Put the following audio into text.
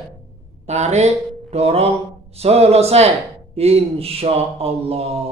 Tarik, dorong, selesai. Insya Allah.